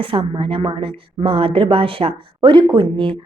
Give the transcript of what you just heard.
സമ്മാനമാണ് മാതൃഭാഷ. ഒരു കുഞ്ഞ്.